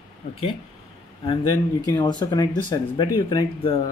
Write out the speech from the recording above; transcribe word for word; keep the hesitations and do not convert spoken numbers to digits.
Okay, and then you can also connect this side. It's better you connect the